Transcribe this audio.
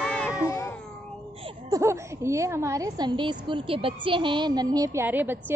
तो ये हमारे संडे स्कूल के बच्चे हैं, नन्हे प्यारे बच्चे।